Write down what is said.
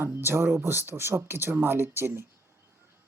জড় বস্তু সবকিছুর মালিক যিনি।